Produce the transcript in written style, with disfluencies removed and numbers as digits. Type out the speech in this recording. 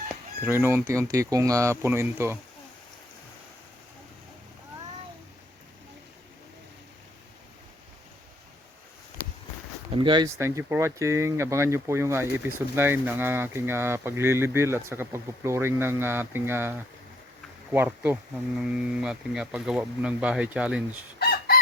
Pero inuunti-unti kong punuin to. And guys, thank you for watching. Abangan nyo po yung episode 9 ng aking paglilibil at saka pagpo-flooring ng ating kwarto ng ating paggawa ng bahay challenge.